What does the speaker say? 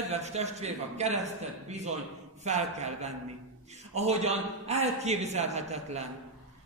Kedves testvérek, a keresztet bizony fel kell venni. Ahogyan elképzelhetetlen,